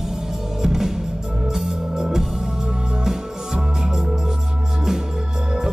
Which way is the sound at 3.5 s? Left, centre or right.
Right.